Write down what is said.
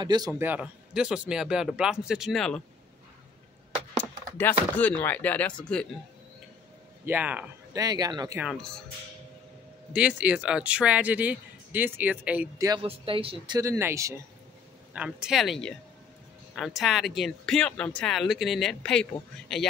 This one better. This one smell better. The Blossom Citronella. That's a good one right there. That's a good one. Yeah, they ain't got no candles. This is a tragedy. This is a devastation to the nation. I'm telling you. I'm tired of getting pimped. I'm tired of looking in that paper. And